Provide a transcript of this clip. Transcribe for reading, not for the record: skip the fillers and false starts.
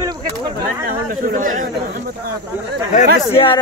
هيا في السيارة.